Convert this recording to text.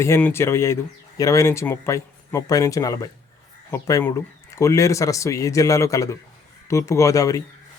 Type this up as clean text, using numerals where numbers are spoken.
15 నుంచి 25, 20 నుంచి 30, 30 నుంచి 40. 33. కొల్లేరు సరస్సు ఏ జిల్లాలో కలదు? తూర్పుగోదావరి.